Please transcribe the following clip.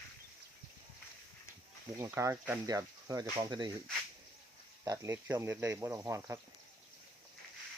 มุงหลังคากันแดดเพื่อเจะของจะได้ ตัดเหล็กเชื่อมเหล็กได้บ่ต้องฮ้อนครับ